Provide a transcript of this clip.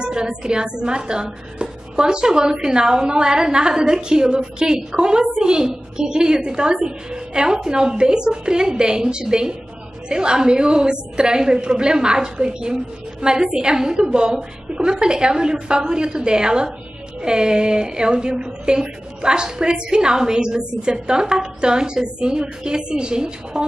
Sequestrando as crianças, matando. Quando chegou no final, não era nada daquilo. Eu fiquei, como assim? O que que é isso? Então, assim, é um final bem surpreendente, bem, sei lá, meio estranho, meio problemático aqui. Mas, assim, é muito bom. E como eu falei, é o meu livro favorito dela. É um livro que tem, acho que por esse final mesmo, assim, ser tão impactante, assim, eu fiquei assim, gente, como?